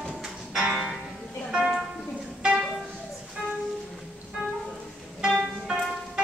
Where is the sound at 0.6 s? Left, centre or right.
Centre.